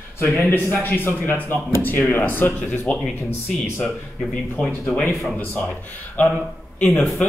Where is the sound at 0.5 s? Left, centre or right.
Left.